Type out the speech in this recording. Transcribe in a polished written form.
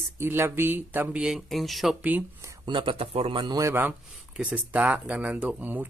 Y la vi también en Shopee, una plataforma nueva que se está ganando mucho.